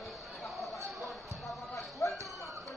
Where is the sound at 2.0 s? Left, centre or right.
Left.